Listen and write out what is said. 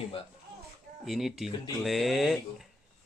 Ini dingklik.